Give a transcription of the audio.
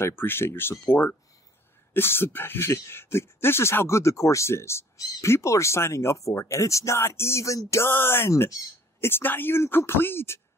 I appreciate your support. This is how good the course is. People are signing up for it, and it's not even done. It's not even complete.